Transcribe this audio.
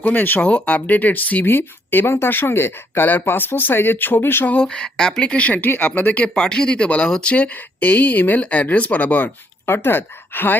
Document সহ updated CV এবং তার সঙ্গে কালার পাসপোর্ট সাইজের ছবি সহ অ্যাপ্লিকেশনটি আপনাদেরকে পাঠিয়ে দিতে বলা হচ্ছে এই ইমেল অ্যাড্রেস বরাবর, অর্থাৎ।